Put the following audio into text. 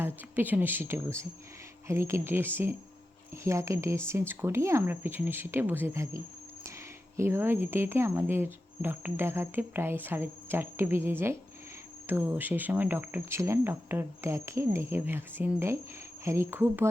হচ্ছে পেছনের সিটে বসি। হিয়াকে ড্রেস চেঞ্জ করিয়ে আমরা পেছনের সিটে বসে থাকি। এইভাবে যেতে যেতে আমাদের ডক্টর দেখাতে প্রায় 4:30 বেজে যায়। তো সেই সময় ডক্টর ছিলেন, ডক্টর দেখে দেখে ভ্যাকসিন দেয়। হ্যারি খুব ভয়।